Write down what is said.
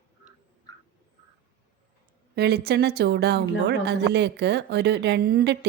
വെളിച്ചെണ്ണ ചൂടാവുമ്പോൾ അതിലേക്ക് ഒരു 2